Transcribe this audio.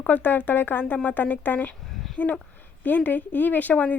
ಕೊಳ್ತಾ ಇರ್ತಾಳೆ ಕಾಂತಮ್ಮ ತನಗೆ ತಾನೇ. ಇನ್ನು ಏನ್ರಿ ಈ ವೇಷ?